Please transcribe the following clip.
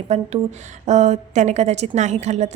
पण त्याने कदाचित नाही खाल्लं तर.